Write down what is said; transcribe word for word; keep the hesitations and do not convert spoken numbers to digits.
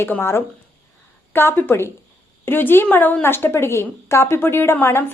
മാറും. കാപ്പിപ്പൊടി രുചിയും മണവും നഷ്ടപ്പെടുകയും കാപ്പിപ്പൊടിയുടെ മണം.